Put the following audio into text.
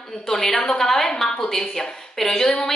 tolerando cada vez más potencia. Pero yo de momento